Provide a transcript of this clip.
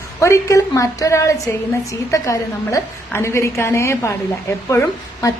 ഒരിക്കലും മറ്റൊരാൾ ചെയ്യുന്ന ചീത്ത കാര്യം നമ്മൾ അനുകരിക്കാനേ പാടില്ല. എപ്പോഴും.